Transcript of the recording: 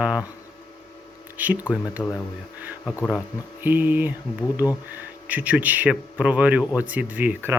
Щіткою металевою акуратно. І буду чуть-чуть ще проварю оці дві.